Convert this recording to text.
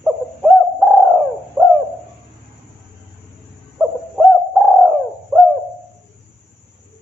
(no speech)